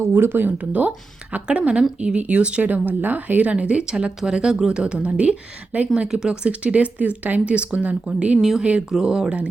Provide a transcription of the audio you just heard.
ఊడిపోయి ఉంటుందో అక్కడ మనం ఇవి యూస్ చేయడం వల్ల హెయిర్ అనేది చాలా త్వరగా గ్రోత్ అవుతుందండి. లైక్ మనకి ఇప్పుడు ఒక 60 డేస్ టైం తీసుకుంది అనుకోండి new hair grow అవడానికి.